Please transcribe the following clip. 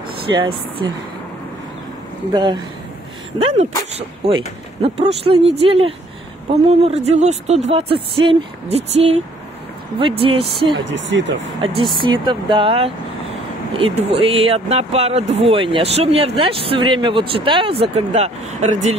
Счастье. Да. Да, на прошлой неделе, по-моему, родилось 127 детей в Одессе. Одесситов. Одесситов, да. И одна пара двойня. Что мне, знаешь, все время вот читаю, за когда родили.